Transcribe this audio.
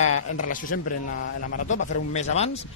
En relació sempre en la marató, va fer un mes abans.